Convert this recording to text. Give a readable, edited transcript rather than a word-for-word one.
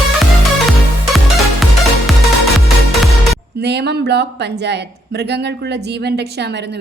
Nemom block panchayat മൃഗങ്ങൾക്കുള്ള ജീവൻ രക്ഷാ മരുന്ന്.